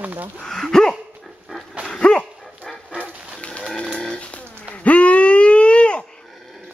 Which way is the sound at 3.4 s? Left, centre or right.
Left.